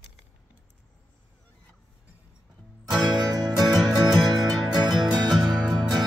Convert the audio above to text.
(no speech)